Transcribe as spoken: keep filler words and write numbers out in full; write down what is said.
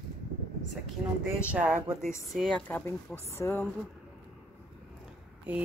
Isso aqui não deixa a água descer, acaba empoçando. E